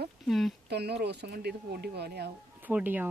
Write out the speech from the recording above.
90 ദിവസം കൊണ്ട് ഇത് പൊടി പോലെ ആവും. പൊടിയാവും.